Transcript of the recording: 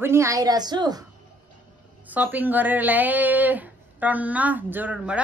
पनि आइरहेको छु सपिङ गरेर ल्याएँ टन्न जोरनबाट।